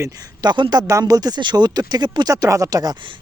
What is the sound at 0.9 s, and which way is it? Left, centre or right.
Speech, right.